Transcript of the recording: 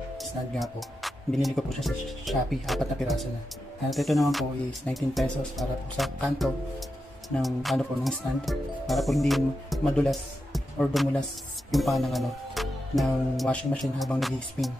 Stand nga po. Binili ko po siya sa Shopee, 4 na piraso na. At ito naman po is 19 pesos para po sa kanto ng ano po ng stand, para po hindi madulas or dumulas yung paa ng ano ng washing machine habang nag-spin.